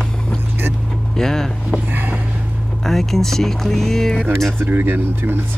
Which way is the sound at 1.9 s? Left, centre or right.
Right.